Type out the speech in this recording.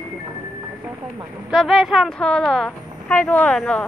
准备上车了，太多人了。